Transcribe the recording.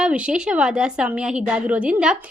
ವಿಶೇಷವಾದ ಸಮಯ ಇದಾಗಿರೋದ್ರಿಂದ.